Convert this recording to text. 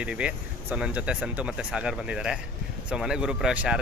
ಇದ್ದೀವಿ. ಸೊ ನನ್ನ ಜೊತೆ ಸಂತು ಮತ್ತು ಸಾಗರ್ ಬಂದಿದ್ದಾರೆ. ಸೊ ಮನೆ ಗುರುಪ್ರವೇಶ ಯಾರು.